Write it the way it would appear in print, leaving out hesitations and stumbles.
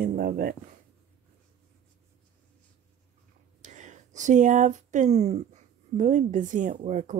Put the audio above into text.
Love it. So yeah, I've been really busy at work.